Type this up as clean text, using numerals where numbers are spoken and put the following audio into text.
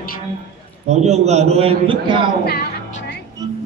Có như ông già Noel rất cao.